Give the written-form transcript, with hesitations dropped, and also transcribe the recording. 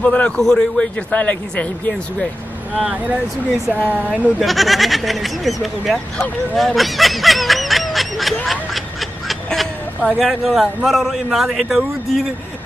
Badanaa ka horeey way jirtaa, laakiin saaxiibkii aan sugaya. Inaad sugaysa inuu dalbaro, xitaa inaad sugaysa waa ogaa. Waa kaa qabaa, mar hore imaaday, xitaa wuu diiday.